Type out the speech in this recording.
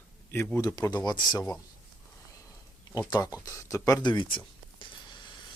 І буде продаватися вам. Отак от. Тепер дивіться.